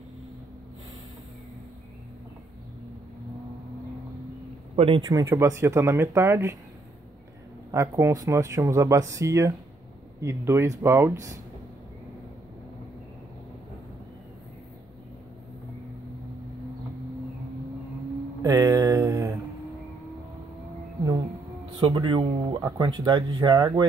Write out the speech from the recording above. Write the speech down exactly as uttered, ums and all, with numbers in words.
Aparentemente a bacia está na metade. A Consul nós tínhamos a bacia e dois baldes. É... Não, sobre o, a quantidade de água.